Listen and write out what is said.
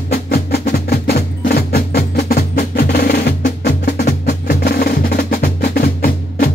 (no speech)